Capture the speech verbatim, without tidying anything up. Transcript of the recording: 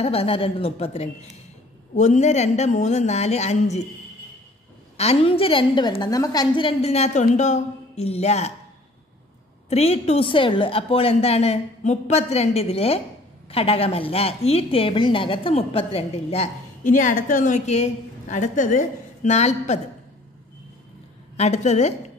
പതിനാറ് രണ്ട് മുപ്പത്തിരണ്ട്. ഒന്ന് രണ്ട് മൂന്ന് നാല് അഞ്ച്, അഞ്ച് രണ്ട് വരണം. നമുക്ക് അഞ്ച് രണ്ടിനകത്തുണ്ടോ? ഇല്ല. ത്രീ ടൂസേ ഉള്ളൂ. അപ്പോൾ എന്താണ്? മുപ്പത്തിരണ്ട് ഇതിലെ ഘടകമല്ല. ഈ ടേബിളിനകത്ത് മുപ്പത്തിരണ്ടില്ല. ഇനി അടുത്തത് നോക്കിയേ. അടുത്തത് നാൽപ്പത്. അടുത്തത്.